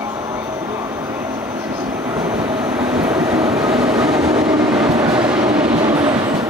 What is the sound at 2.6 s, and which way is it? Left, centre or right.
Train, centre.